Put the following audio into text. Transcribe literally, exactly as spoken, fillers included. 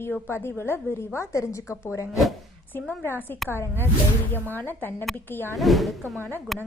பதிவில் விரிவாக தெரிஞ்சுக்க போகிறேங்க. சிம்மம் ராசிக்காரங்க தைரியமான, தன்னம்பிக்கையான, ஒழுக்கமான குண.